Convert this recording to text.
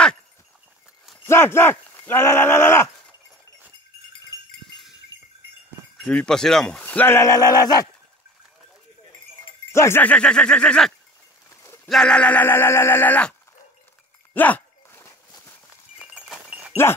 Zac, Zac, là, là, là, là, là, là. Je l'ai vu passer là, moi. Là, là, là, là, là, Zac. Zac, Zac, Zac, Zac, Zac, Zac, Zac, Zac. Là, là, là, là, là, là, là, là, là, là. Là. Là.